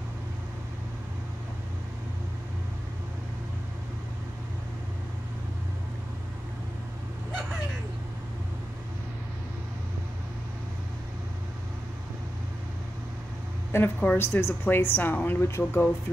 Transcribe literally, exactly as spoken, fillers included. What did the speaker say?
Then of course there's a play sound, which will go through.